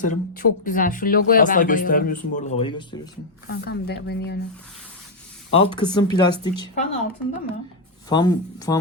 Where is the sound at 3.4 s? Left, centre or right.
Left.